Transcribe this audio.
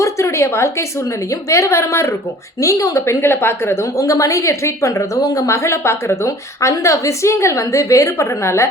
ஒருத்தருடைய வாழ்க்கை சூழ்நிலையும் வேற வேற மாதிரி இருக்கும். நீங்க உங்க பெண்களை பாக்குறதும், உங்க மனைவியை ட்ரீட் பண்றதும், உங்க மகளை பாக்குறதும் அந்த விஷயங்கள் வந்து வேறுபடுறதுனால.